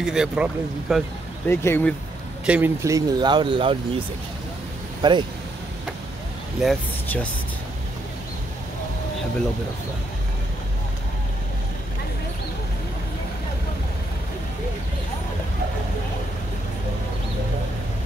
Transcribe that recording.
Their problems because they came in playing loud, loud music. But hey, let's just have a little bit of fun.